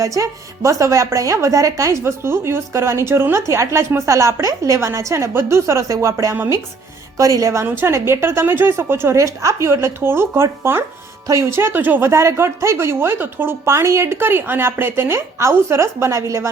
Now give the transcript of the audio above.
છે. બસ, હવે આપણે અહીંયા વધારે કાંઈ જ વસ્તુ યુઝ કરવાની જરૂર નથી. આટલા જ મસાલા આપણે લેવાના છે અને બધું સરસ એવું આપણે આમાં મિક્સ કરી લેવાનું છે. અને બેટર તમે જોઈ શકો છો, રેસ્ટ આપ્યું એટલે થોડું ઘટ પણ થયું છે. તો જો વધારે ઘટ થઈ ગયું હોય તો થોડું પાણી એડ કરી અને આપણે તેને આવું સરસ બનાવી લેવાનું.